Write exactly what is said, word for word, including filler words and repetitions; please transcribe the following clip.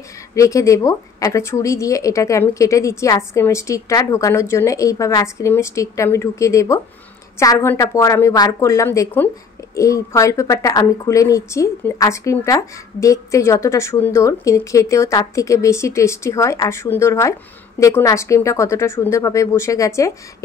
রেখে দেব। একটা ছুরি দিয়ে এটাকে আমি কেটে দিচ্ছি আইসক্রিমের স্টিকটা ঢোকানোর জন্য। এইভাবে আইসক্রিমের স্টিকটা আমি ঢুকিয়ে দেব। চার ঘন্টা পর আমি বার করলাম। দেখুন, এই ফয়েল পেপারটা আমি খুলে নিচ্ছি। আইসক্রিমটা দেখতে যতটা সুন্দর, কিন্তু খেতেও তার থেকে বেশি টেস্টি হয় আর সুন্দর হয়। দেখুন, আইসক্রিমটা কতটা সুন্দরভাবে বসে গেছে।